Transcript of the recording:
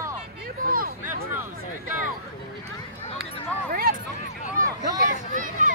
Metros, go. Go get the ball. Hurry up. Go get the ball. Go get it.